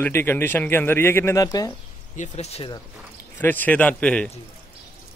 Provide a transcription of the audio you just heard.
Quality condition के अंदर। ये कितने दांत पे है? ये फ्रेश 6 दांत पे। फ्रेश 6 दांत पे है।